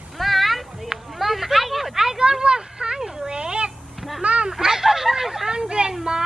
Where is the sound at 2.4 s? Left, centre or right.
Right.